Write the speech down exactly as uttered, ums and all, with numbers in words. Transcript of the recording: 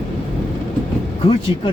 그 짓거리.